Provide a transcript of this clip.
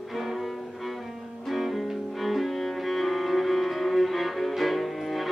(no speech)